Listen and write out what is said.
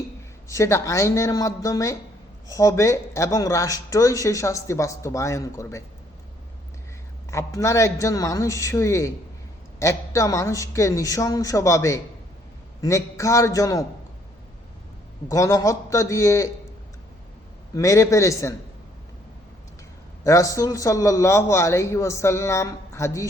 সেটা আইনের মাধ্যমে হবে এবং রাষ্ট্রই সেই শাস্তি বাস্তবায়ন করবে। আপনারা একজন মানুষ হয়ে একটা মানুষকে নৃশংসভাবে ন্যক্কারজনক গণহত্যা দিয়ে মেরে ফেলেছেন। রাসূল সাল্লাল্লাহু আলাইহি ওয়াসাল্লাম হাদিস।